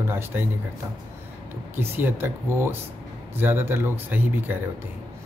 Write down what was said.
नाश्ता ही नहीं करता। तो किसी हद तक वो ज़्यादातर लोग सही भी कह रहे होते हैं।